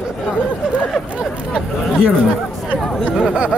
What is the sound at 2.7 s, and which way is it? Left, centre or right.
Speech, centre.